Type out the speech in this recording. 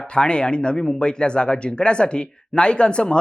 ठाणे आणि नवी मुंबईतल्या जागा जिंकण्यासाठी नाईकांचं.